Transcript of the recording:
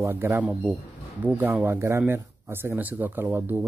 Waa grammar book. Buuggan waa grammar, asagana sidoo kale waa duuban.